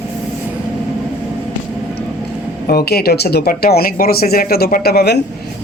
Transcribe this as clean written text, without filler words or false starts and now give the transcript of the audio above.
ওকে, এটা হচ্ছে দোপাট্টা, অনেক বড় সাইজের একটা দোপাট্টা পাবেন।